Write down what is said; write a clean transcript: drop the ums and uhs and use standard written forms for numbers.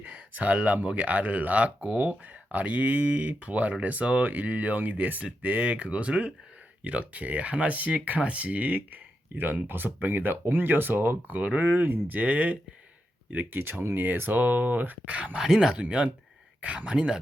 산란목에 알을 낳았고 알이 부화를 해서 일령이 됐을 때 그것을 이렇게 하나씩 하나씩 이런 버섯병에다 옮겨서 그거를 이제 이렇게 정리해서 가만히 놔두면.